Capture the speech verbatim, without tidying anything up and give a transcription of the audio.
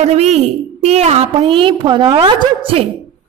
કરવી તે આપણી ફરજ છે.